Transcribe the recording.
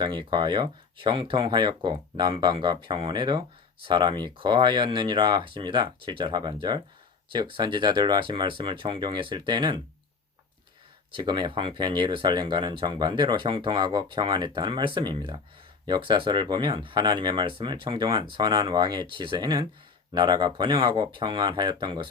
성이 거하여 형통하였고 남방과 평원에도 사람이 거하였느니라 하십니다. 7절 하반절. 즉 선지자들로 하신 말씀을 청종했을 때는 지금의 황폐한 예루살렘과는 정반대로 형통하고 평안했다는 말씀입니다. 역사서를 보면 하나님의 말씀을 청종한 선한 왕의 치세에는 나라가 번영하고 평안하였던 것을